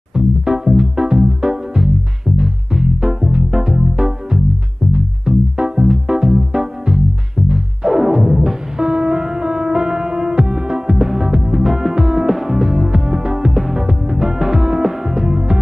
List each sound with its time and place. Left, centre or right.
0.1 s music: centre